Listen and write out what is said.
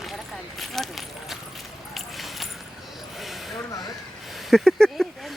ഇവിടെ കാണിച്ചു. ഇങ്ങോട്ട്.